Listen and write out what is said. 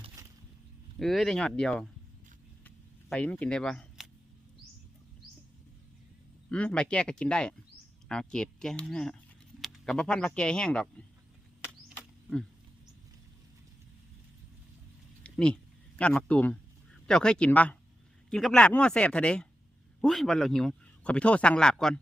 เอ้ย ได้ยอดเดียว ใบมันกินได้ปะ ใบแก่ก็กินได้ เอาเก็บจ้า กับบ่พันว่าแก่แฮงดอก นี่ ยอดหมากตูม เจ้าเคยกินบ่ กินกับลาบงัวแซ่บแท้เด้ อุ้ย ว่าเราหิว ขอไปโทรสั่งลาบก่อน